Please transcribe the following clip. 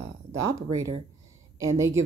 operator, and they give